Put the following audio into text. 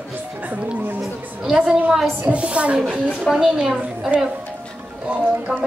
Я занимаюсь написанием и исполнением рэп.